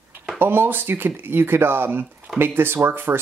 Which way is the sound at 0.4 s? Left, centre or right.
Right.